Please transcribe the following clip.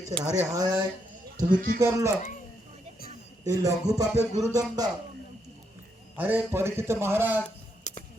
আরে হায় হায়, তুমি কি করল? এই লঘু পাপে গুরুদণ্ড। আরে পরীক্ষিত মহারাজ।